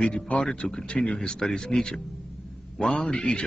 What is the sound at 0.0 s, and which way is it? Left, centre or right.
Speech, left.